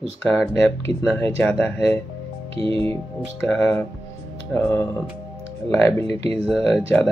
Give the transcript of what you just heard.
उसका डेप्ट कितना है, ज़्यादा है कि उसका लायबिलिटीज़ ज़्यादा।